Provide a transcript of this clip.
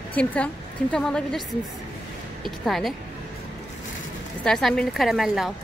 Timtam. Timtam alabilirsiniz. İki tane. İstersen birini karamelli al.